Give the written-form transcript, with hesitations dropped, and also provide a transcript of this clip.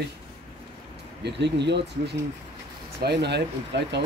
Wir kriegen hier zwischen 2.500 und 3.000.